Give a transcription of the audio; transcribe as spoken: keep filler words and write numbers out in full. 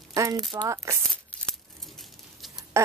Unbox.